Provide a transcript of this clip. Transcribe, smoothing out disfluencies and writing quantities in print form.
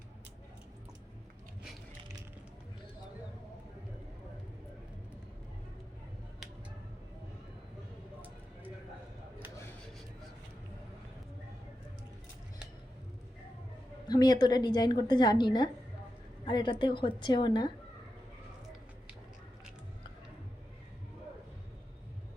আমি এতটা ডিজাইন করতে জানি না, আর এটাতে হচ্ছেও না।